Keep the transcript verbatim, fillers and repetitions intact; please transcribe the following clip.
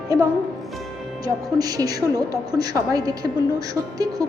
এবং যখন শেষ হলো তখন সবাই দেখে বলল, সত্যি খুব।